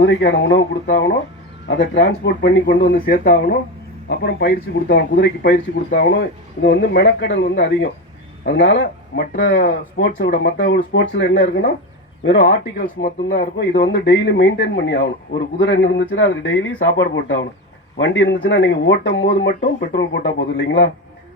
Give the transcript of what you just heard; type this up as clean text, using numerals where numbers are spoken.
குதிரைக்கான உணவு கொடுத்தாகணும், அதை டிரான்ஸ்போர்ட் பண்ணி கொண்டு வந்து சேர்த்தாகணும், அப்புறம் பயிற்சி கொடுத்தாகணும், குதிரைக்கு பயிற்சி கொடுத்தாகணும். இது வந்து மெனக்கடல் வந்து அதிகம். அதனால மற்ற ஸ்போர்ட்ஸை விட மற்ற ஒரு ஸ்போர்ட்ஸில் என்ன இருக்குன்னா வெறும் ஆர்டிகல்ஸ் மட்டும்தான் இருக்கும். இது வந்து டெய்லி மெயின்டைன் பண்ணி ஆகணும். ஒரு குதிரை இருந்துச்சுன்னா அதுக்கு டெய்லி சாப்பாடு போட்டாகணும். வண்டி இருந்துச்சுன்னா நீங்கள் ஓட்டும் போது மட்டும் பெட்ரோல் போட்டால் போதும் இல்லைங்களா?